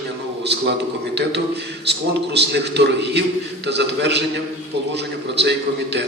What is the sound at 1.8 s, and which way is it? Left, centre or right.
A man's voice, right.